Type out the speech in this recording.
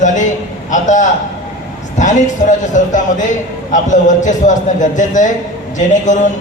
झाली. आता स्थानिक स्वराज्य संस्थामध्ये आपलं वर्चस्व असणं गरजेचं आहे, जेणेकरून.